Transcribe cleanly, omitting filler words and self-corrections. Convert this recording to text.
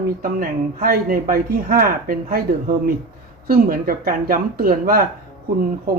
มีตำแหน่งไพ่ในใบที่ 5 เป็นไพ่ The Hermit ซึ่งเหมือนกับการย้ำเตือนว่าคุณคง